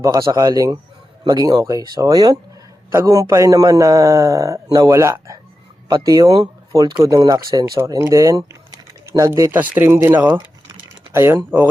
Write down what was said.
Baka sakaling maging okay. So ayun, tagumpay naman na nawala. Pati yung fault code ng knock sensor. And then, nag-data stream din ako. Ayun, okay.